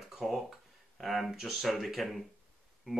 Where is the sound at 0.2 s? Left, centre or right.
Centre.